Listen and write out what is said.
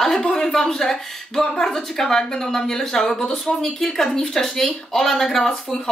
Ale powiem wam, że byłam bardzo ciekawa, jak będą na mnie leżały, bo dosłownie kilka dni wcześniej Ola nagrała swój